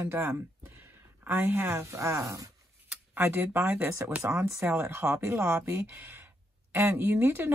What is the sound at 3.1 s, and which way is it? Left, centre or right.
Speech, right.